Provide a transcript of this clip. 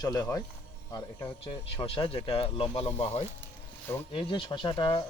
অঞ্চলে হয়। আর এটা হচ্ছে শশা, যেটা লম্বা লম্বা হয়। এবং এই যে শশাটা